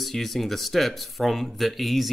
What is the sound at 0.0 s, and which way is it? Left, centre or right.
Speech, centre.